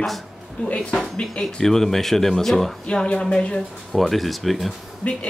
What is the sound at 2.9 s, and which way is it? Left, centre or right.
Speech, left.